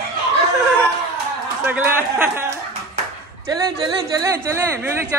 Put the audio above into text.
सगळे चले चले चले चले, म्यूजिक।